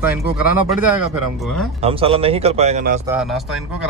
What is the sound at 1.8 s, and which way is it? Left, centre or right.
Speech, centre.